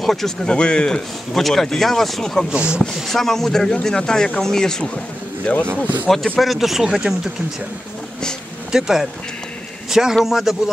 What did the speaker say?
Хочу сказати, Бо ви почекайте, я вас слухав довго. Сама мудра людина та, яка вміє слухати. Я вас слухаю. От тепер дослухайте до кінця. Тепер ця громада була.